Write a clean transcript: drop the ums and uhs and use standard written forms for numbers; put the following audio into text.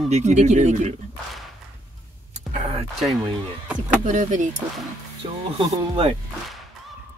できるレベル。できる。あー、チャイもいいね。実家ブルーベリー行こうかな。超うまい。